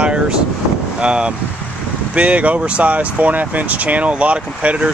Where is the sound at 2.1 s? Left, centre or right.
Right.